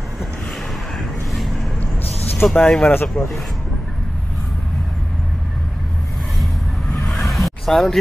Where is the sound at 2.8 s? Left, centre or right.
Left.